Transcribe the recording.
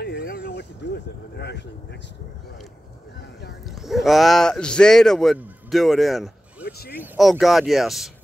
They don't know what to do with it when they're actually next to it. Right. Zeta would do it in. Would she? Oh, God, yes.